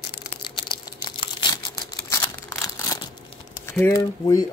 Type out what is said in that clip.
Here we